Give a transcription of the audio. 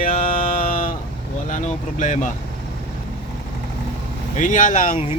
Kaya wala namang problema. Ayun nga lang,